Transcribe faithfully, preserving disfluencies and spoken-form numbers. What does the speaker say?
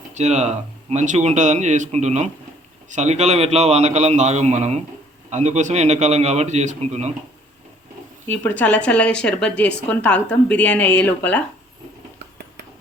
జర మంచిగా ఉంటుందని చేసుకుంటున్నాం. చలికాలం ఎట్లా వానాకాలం తాగం మనము, అందుకోసమే ఎండాకాలం కాబట్టి చేసుకుంటున్నాం. ఇప్పుడు చల్ల చల్లగా షర్బత్ చేసుకొని తాగుతాం బిర్యానీ అయ్యే లోపల.